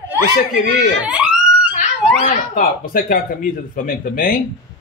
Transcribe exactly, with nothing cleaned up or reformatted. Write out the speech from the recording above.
Você queria? Calma, tá. Você quer a camisa do Flamengo também?